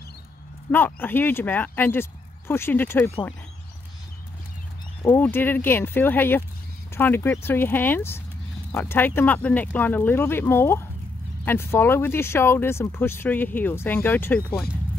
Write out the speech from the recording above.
Not a huge amount, and just push into 2 point. Oh, did it again. Feel how you're trying to grip through your hands? Right, take them up the neckline a little bit more and follow with your shoulders and push through your heels and go 2 point.